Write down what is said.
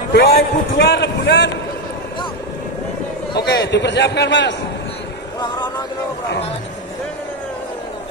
2002 Rembulan. Oke, dipersiapkan, Mas.